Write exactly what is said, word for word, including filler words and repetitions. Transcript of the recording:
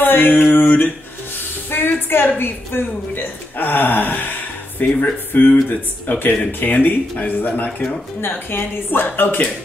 Like, food. Food's gotta be food. Ah, favorite food that's, okay, then candy? Does that not count? No, candy's what? Not. Okay.